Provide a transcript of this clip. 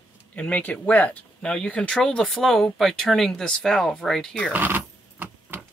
and make it wet. Now you control the flow by turning this valve right here.